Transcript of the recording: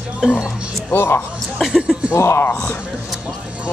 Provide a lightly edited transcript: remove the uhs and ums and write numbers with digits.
Oh. Oh.